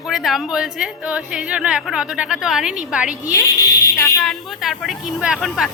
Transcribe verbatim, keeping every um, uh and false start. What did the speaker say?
করে দাম বলছে, তো সেই জন্য এখন অত টাকা তো আনিনি, বাড়ি গিয়ে টাকা আনবো তারপরে কিনবো। এখন।